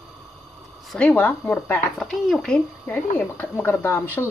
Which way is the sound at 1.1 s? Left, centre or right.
Left.